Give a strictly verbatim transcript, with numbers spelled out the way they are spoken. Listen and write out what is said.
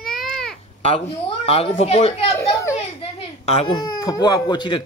आपको आपको फप्पो क्या पता वो भेज दे फिर। आपको फप्पो आपको अच्छी लगती।